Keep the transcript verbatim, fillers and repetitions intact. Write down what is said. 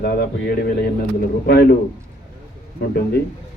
దాదాపు ఏడు వేల ఎనిమిది వందల రూపాయలు ఉంటుంది.